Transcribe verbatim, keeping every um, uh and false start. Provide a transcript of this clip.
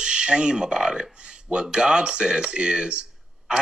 Shame about it. What God says is,